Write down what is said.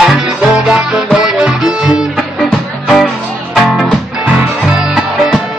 And you know that the lawyers do too.